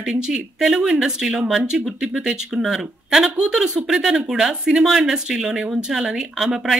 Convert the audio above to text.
నటించి తెలుగు ఇండస్ట్రీలో మంచి గుర్తింపు తెచ్చుకున్నారు. తన కూతురు సుప్రీతను కూడా సినిమా ఇండస్ట్రీలోనే ఉంచాలని ఆమె.